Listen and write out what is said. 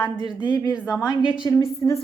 Bir zaman geçirmişsiniz.